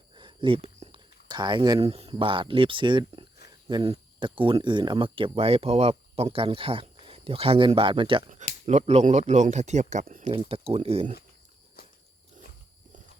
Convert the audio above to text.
รีบ ขายเงินบาทรีบซื้อ เงินตระกูลอื่นเอามาเก็บไว้ เพราะว่าป้องกันค่าเดี๋ยวค่าเงินบาทมันจะลดลงลดลงถ้าเทียบกับเงินตระกูลอื่น